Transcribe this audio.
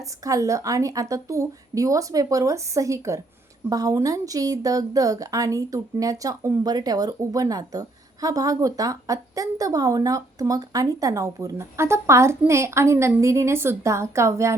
खाल्लं आणि आता तू डिवोर्स पेपरवर सही कर. भावनांची दगदग आणि तुटण्याच्या उंबरठ्यावर उभं नातं हा भाग होता अत्यंत भावनात्मक आणि तणावपूर्ण. आता पार्थने आणि नंदिनीने सुद्धा काव्या.